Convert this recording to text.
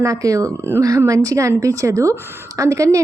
నాకు మంచిగా అనిపించదు. అందుకని నేను.